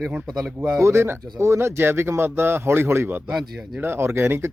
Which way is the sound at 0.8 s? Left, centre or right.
Right.